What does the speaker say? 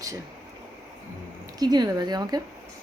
কি কিনে দেবে আজকে আমাকে?